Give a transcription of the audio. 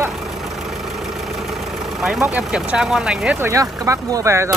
Máy móc em kiểm tra ngon lành hết rồi nhá. Các bác mua về giờ.